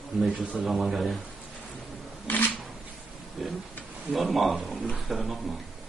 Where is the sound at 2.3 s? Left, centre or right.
Left.